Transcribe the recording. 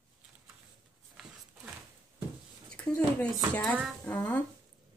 큰 소리로 해주자. 어.